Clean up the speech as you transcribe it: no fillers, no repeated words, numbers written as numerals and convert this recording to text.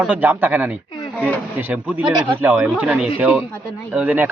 জাম থাকে না নি, তে শ্যাম্পু দিলে না পিছলা হয়, বুঝছো না নি? তেও ওই দিন।